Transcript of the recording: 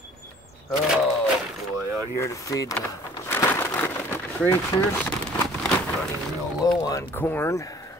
Oh boy, out here to feed the creatures. Running real low on corn.